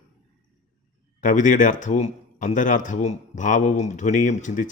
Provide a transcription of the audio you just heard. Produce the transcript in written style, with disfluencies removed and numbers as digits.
കവിതയുടെ അർത്ഥവും അന്തരാർത്ഥവും ഭാവവും ധ്വനിയും ചിന്തിച്ച്.